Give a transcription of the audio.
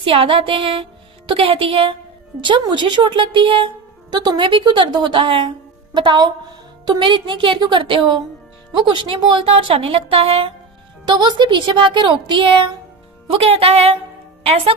याद आते हैं। तो कहती है, जब मुझे चोट लगती है तो तुम्हें भी क्यों दर्द होता है? बताओ, तुम मेरी इतनी केयर क्यों करते हो? वो कुछ नहीं बोलता और जाने लगता है। तो वो उसके पीछे भाग के रोकती है। वो कहता है, ऐसा।